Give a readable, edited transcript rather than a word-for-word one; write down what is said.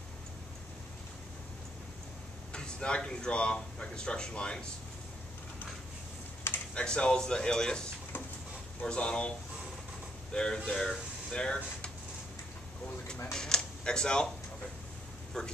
So now I can draw my construction lines. XL is the alias. Horizontal, there, there, there. What was the command again? XL. Okay. For